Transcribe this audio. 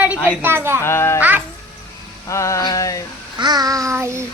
Hi. Hi. Hi.